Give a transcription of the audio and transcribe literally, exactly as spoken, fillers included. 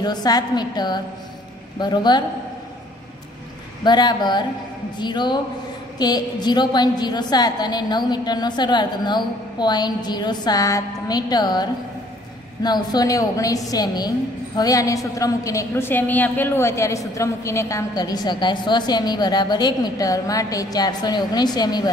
સાત મીટર બરોબર બરાબર જીરો કે zero point zero સાત અને નવ મીટરનો સરવાળો તો નવ પોઈન્ટ જીરો સાત મીટર નવસો ને ઓગણીસ સેમી. હવે આને સૂત્ર મૂકીને, એકલું સેમી આપેલું હોય ત્યારે સૂત્ર મૂકીને કામ કરી શકાય. સો સેમી બરાબર એક મીટર, માટે ચારસો ને ઓગણીસ સેમી.